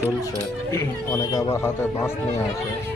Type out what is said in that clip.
চলছে। অনেকে আবার হাতে বাঁশ নিয়ে আছে।